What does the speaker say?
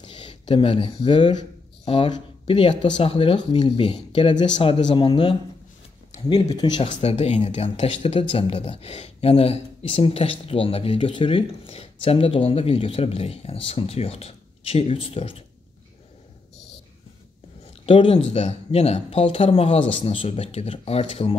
Deməli, were, are, bir də yadda saxlayırıq will be. Gələcək sadə zamanda will bütün şəxslərdə eynidir. Yəni təkdə də, cəmdə də. Yəni isim təkdə də olanda will götürürük, cəmdə də olanda will götürə bilirik. Yəni sıxıntı yoxdur. 2, 3, 4. Dördüncüdə yenə paltar mağazasından söhbət gedir. Article.